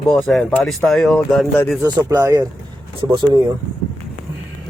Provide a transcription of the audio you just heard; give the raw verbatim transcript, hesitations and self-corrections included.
Boss, ayan. Paalis tayo. Ganda dito sa supplier. Sa Boss Uni, oh.